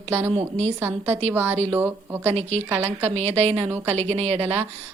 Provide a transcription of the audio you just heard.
ఇట్లనుము, నీ సంతతి వారిలో ఒకనికి కళంకమేదైనను కలిగిన యెడల.